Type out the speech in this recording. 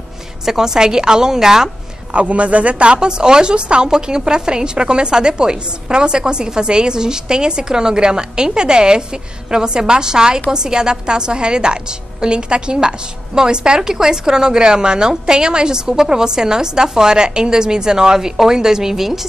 Você consegue alongar algumas das etapas ou ajustar um pouquinho para frente para começar depois. Para você conseguir fazer isso, a gente tem esse cronograma em PDF para você baixar e conseguir adaptar a sua realidade. O link tá aqui embaixo. Bom, espero que com esse cronograma não tenha mais desculpa para você não estudar fora em 2019 ou em 2020.